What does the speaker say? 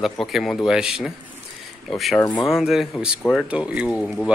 Pokémon do Ash, né? É o Charmander, o Squirtle e o